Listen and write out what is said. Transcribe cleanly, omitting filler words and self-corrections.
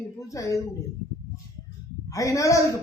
புதுசாக எழுத முடியாது. அதனால அதுக்கு.